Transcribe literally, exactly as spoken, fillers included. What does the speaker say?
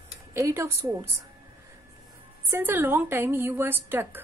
Eight of Swords. Since a long time you were stuck.